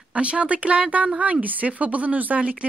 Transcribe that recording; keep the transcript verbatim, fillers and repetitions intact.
Aşağıdakilerden hangisi Fable'ın özellikleri